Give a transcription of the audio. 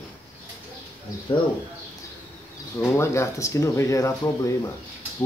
Então, são lagartas que não vão gerar problema.